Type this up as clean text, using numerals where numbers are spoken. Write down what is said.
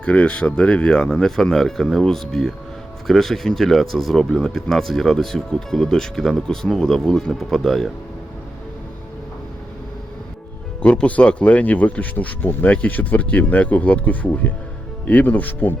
Криша дерев'яна, не фанерка, не ОСБ. В кришах вентиляція зроблена 15 градусів кут, коли дощ кидає на косину, вода в вулик не попадає. Корпуса клеєні виключно в шпунт, ніяких четвертів, ніякої гладкої фуги. Іменно в шпунт.